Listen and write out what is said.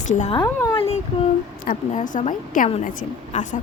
আসসালামু আলাইকুম, আপনারা সবাই কেমন আছেন? আশা